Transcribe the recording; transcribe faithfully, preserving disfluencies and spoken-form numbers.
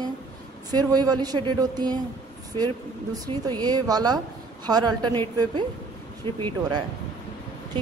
हैं, फिर वही वाली शेडेड होती हैं, फिर दूसरी, तो ये वाला हर अल्टरनेट वे पे रिपीट हो रहा है। ठीक।